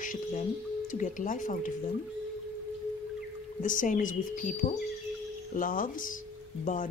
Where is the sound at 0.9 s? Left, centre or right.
Left.